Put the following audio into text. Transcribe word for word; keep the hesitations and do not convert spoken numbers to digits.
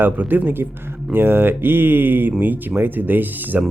Противників, е, і мої тімейти десь за.